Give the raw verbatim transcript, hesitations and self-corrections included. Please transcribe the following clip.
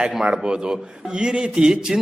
ಹೇಗೆ ಮಾಡ್ಬೋದು, ಈ ರೀತಿ.